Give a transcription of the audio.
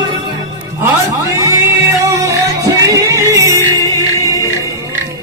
ଆସିଅଛି।